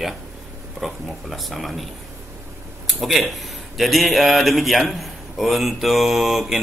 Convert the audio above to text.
Ya, Prof. Mukhlas Samani. Oke, jadi demikian untuk.